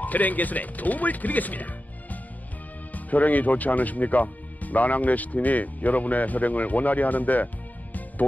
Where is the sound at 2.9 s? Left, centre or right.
Left.